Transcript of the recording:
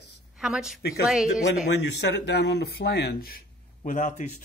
How much play is there? When you set it down on the flange without these